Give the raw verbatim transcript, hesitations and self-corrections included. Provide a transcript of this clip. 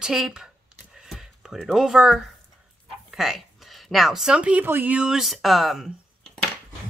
Tape, put it over. Okay. Now, some people use um,